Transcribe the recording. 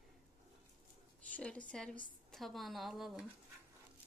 Şöyle servis tabağına alalım.